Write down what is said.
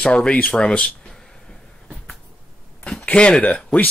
RVs from us. Canada. We